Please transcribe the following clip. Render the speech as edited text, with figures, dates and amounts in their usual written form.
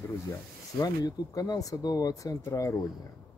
Друзья, с вами YouTube канал Садового центра Арония.